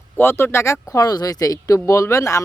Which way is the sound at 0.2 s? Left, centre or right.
Left.